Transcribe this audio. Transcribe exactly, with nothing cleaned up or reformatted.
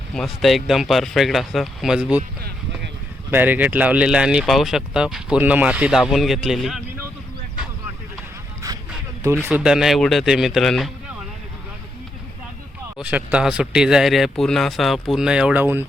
मस्त एकदम परफेक्ट असं मजबूत बॅरिकेड लावलेलं आणि पाहू शकता पूर्ण माती दाबून घेतलेली, धूलसुद्धा नाही उडत आहे मित्रांनो. पाहू शकता हा सुट्टीचा एरिया आहे पूर्ण असा, पूर्ण एवढा उंच.